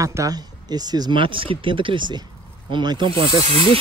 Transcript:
Matar esses matos que tenta crescer. Vamos lá então plantar essas buchas.